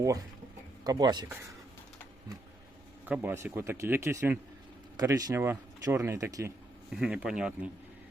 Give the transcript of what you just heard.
О, кабасик. Кабасик отакий. Якийсь він коричнево-чорний такий, непонятний.